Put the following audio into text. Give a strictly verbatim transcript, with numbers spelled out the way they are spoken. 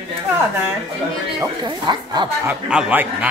Oh, nine. Okay, I, I, I, I like nine.